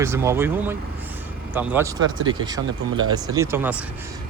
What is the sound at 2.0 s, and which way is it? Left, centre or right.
Speech, right.